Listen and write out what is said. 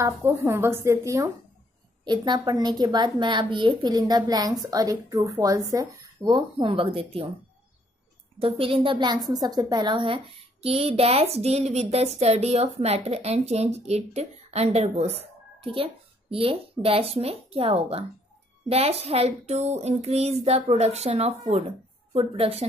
आपको होमवर्क देती हूँ। इतना पढ़ने के बाद मैं अब ये fill in the blanks और एक ट्रू फॉल्स है वो होमवर्क देती हूँ। तो fill in the blanks में सबसे पहला है कि dash deal with the study of matter and change it undergoes. ठीक है, ये डैश में क्या होगा। Dash help to increase the production of food, food production।